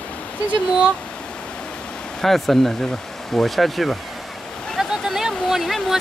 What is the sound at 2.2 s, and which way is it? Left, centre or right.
Speech, centre.